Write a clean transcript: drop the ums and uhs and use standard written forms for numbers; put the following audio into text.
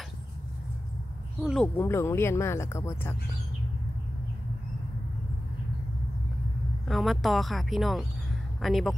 ลูกบุ๋มเลิกโรงเรียนมาแล้วก็บ่จัก เอามาต่อค่ะพี่น้อง อันนี้บัก